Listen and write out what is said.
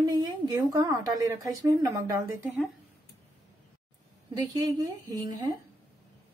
हमने ये गेहूं का आटा ले रखा है, इसमें हम नमक डाल देते हैं। देखिए ये हींग है।